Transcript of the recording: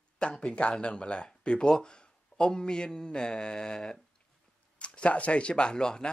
តាំងពីកាលហ្នឹងម្ល៉េះ ពីព្រោះអ៊ំមានសាក្សីច្បាស់លាស់ណាស់។